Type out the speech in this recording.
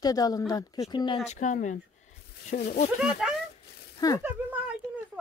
De dalından, kökünden çıkamıyorsun. Şöyle otur. Burada bir maydanoz.